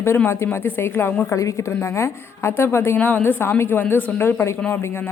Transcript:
பேரும் மாற்றி மாற்றி சைக்கிள் அவங்க கழுவிக்கிட்டு இருந்தாங்க. அத்தை பார்த்தீங்கன்னா வந்து சாமிக்கு வந்து சுண்டல் படைக்கணும் அப்படிங்கிறனால.